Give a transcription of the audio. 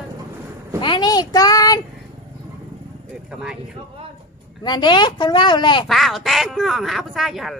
มานี่ก่อน เออ เข้ามาอีก นั่นเด้ คันว่าแหละ ฟ้าวแต่งห้องหาผู้ชายอยู่หั่น